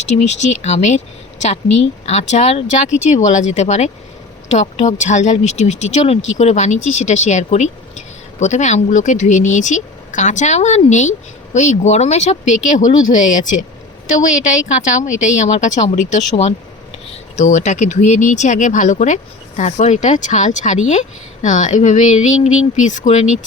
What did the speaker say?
মিষ্টি মিষ্টি আমের চাটনি, আচার, যা কিছুই বলা যেতে পারে। টক টক ঝাল ঝাল মিষ্টি মিষ্টি। চলুন কী করে বানিয়েছি সেটা শেয়ার করি। প্রথমে আমগুলোকে ধুয়ে নিয়েছি। কাঁচা আম আর নেই, ওই গরমে সব পেকে হলুদ হয়ে গেছে, তবু এটাই কাঁচা আম, এটাই আমার কাছে অমৃতর সমান। তো এটাকে ধুয়ে নিয়েছি আগে ভালো করে, তারপর এটা ছাল ছাড়িয়ে এভাবে ring ring piece করে নিচ্ছি।